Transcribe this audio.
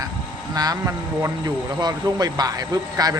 น้ำมันวนอยู่แล้วพอช่วงบ่ายๆปุ๊บกลายเป็น